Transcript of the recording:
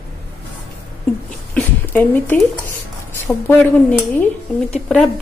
ଏମିତି ସବୁଆଡ଼କୁ ନେଇ ଏମିତି ପୁରା।